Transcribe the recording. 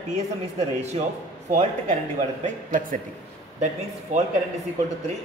PSM is the ratio of fault current divided by flexity. That means fault current is equal to 3,